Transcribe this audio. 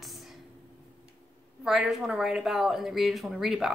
writers want to write about and the readers want to read about.